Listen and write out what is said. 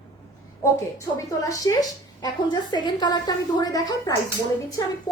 ওকে, ছবি তোলা শেষ। এখন জাস্ট সেকেন্ড কালারটা আমি ধরে দেখাই, প্রাইস বলে দিচ্ছি আমি।